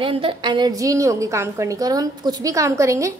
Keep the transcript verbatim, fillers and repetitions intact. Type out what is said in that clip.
अंदर एनर्जी नहीं होगी काम करने की, और हम कुछ भी काम करेंगे।